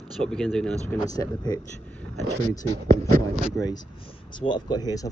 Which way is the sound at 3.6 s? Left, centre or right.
Centre.